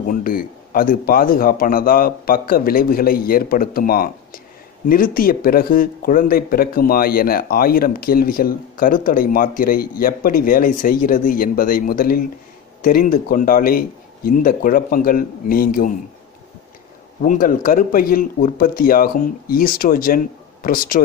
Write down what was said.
உண்டு. அது பாதுகாப்பானதா, பக்க விளைவுகளை ஏற்படுத்துமா, நிறுத்திய பிறகு குழந்தை பிறக்குமா என ஆயிரம் கேள்விகள். கருத்தடை மாத்திரை எப்படி வேலை செய்கிறது என்பதை முதலில் தெரிந்து கொண்டாலே இந்த குழப்பங்கள் நீங்கும். உங்கள் கருப்பையில் உற்பத்தியாகும் ஈஸ்ட்ரோஜன்,